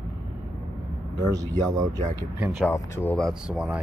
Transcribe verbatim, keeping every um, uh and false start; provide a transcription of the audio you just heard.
There's a yellow jacket pinch off tool. That's the one I